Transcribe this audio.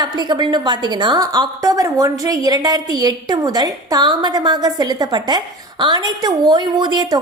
அப்ளிகபிள்னு பாத்தீங்கன்னா அக்டோபர் 1, 2008 முதல் தாமதமாக செலுத்தப்பட்ட அனைத்து ஓய்வூதிய.